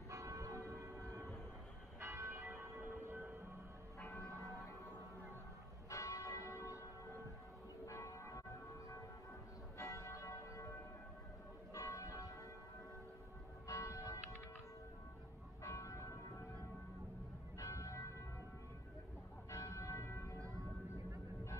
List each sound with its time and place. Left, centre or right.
0.1 s church bell: right
2.0 s church bell: right
2.8 s a sound: right
4.3 s a sound: right
5.9 s church bell: left
7.8 s church bell: left
9.8 s church bell: left
13.7 s church bell: left
15.6 s church bell: left
17.6 s church bell: left
19.5 s church bell: left
20.3 s music: right